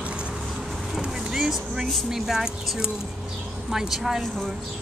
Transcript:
This brings me back to my childhood.